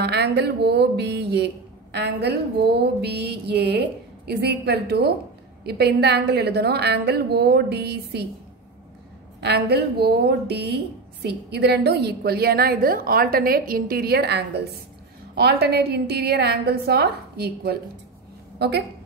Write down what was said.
Angle OBA, angle OBA is equal to, இப்போ இந்த angle எழுதணும், angle ODC, angle ODC, இது ரெண்டும் ஈக்குவல். ஏன்னா இது alternate interior angles. Alternate interior angles are equal. Okay.